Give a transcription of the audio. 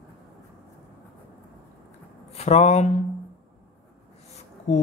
From school.